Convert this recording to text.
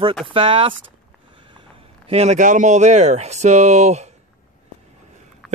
At the fast, and I got them all there. So.